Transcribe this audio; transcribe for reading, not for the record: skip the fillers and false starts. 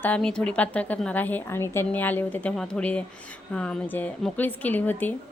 आता मी थोडी पातळ करणार आहे आणि त्यांनी आले होते तेव्हा थोडी म्हणजे मोकळीच केली होती.